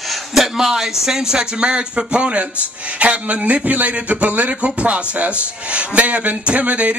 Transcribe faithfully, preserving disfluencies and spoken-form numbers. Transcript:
That my same-sex marriage proponents have manipulated the political process. They have intimidated.